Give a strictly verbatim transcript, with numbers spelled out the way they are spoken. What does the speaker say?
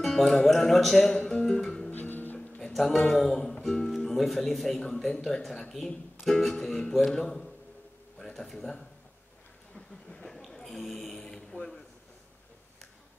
Bueno, buenas noches. Estamos muy felices y contentos de estar aquí, en este pueblo, en esta ciudad. Y